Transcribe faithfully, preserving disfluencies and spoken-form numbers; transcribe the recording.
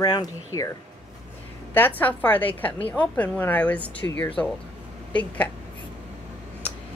Around to here. That's how far they cut me open when I was two years old. Big cut.